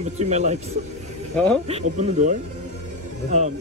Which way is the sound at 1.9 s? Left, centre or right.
Right.